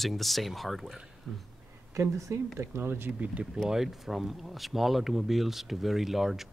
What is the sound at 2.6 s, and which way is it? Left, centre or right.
Speech, right.